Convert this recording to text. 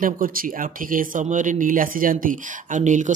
କରିଛି। ଆଉ ଠିକ୍ ଏହି ସମୟରେ ନୀଲ ଆସିଯାଆନ୍ତି ଆଉ ନୀଲଙ୍କ।